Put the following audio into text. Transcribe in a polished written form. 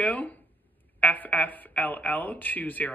FFLL 20.